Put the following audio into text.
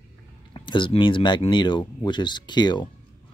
This means magneto, which is kill.